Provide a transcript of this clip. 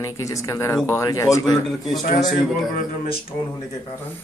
की जिसके अंदर अल्कोहल या गॉल ब्लैडर के स्टोन से ही गॉल ब्लैडर में स्टोन होने के कारण।